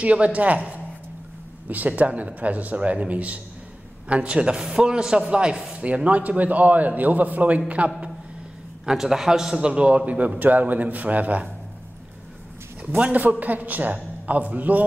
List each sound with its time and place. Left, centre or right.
0.0 s a man's voice: right
8.8 s speech: centre
9.7 s a man's voice: right
12.9 s a man's voice: right